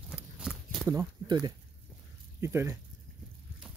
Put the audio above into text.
行くの？行っといで。行っといで。